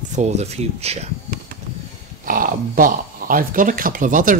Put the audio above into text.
for the future. But I've got a couple of other